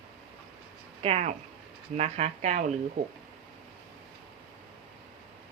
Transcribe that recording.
9นะคะ9หรือ6